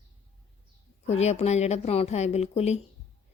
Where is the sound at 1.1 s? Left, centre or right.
Left.